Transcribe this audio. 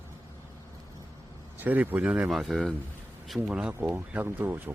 체리 본연의 맛은 충분하고 향도 좋고.